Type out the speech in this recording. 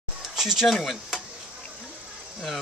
She's genuine.